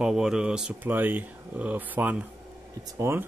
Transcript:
Power supply fan, it's on.